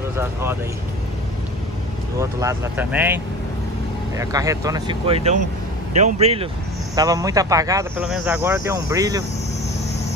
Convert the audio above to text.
Todas as rodas aí. Do outro lado lá também. Aí a carretona ficou aí, deu um brilho. Tava muito apagada, pelo menos agora deu um brilho.